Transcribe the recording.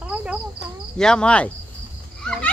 Dạ ông ơi.